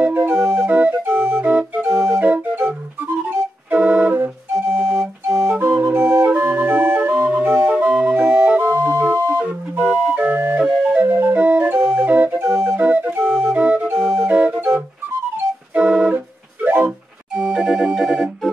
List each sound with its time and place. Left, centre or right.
0.0 s music: right
1.4 s organ: centre
2.1 s music: right
3.7 s music: centre
4.1 s organ: right
5.6 s music: right
8.1 s organ: right
9.8 s music: right
12.7 s music: right
14.2 s organ: right
15.7 s music: centre
16.6 s a sound: right
17.4 s music: centre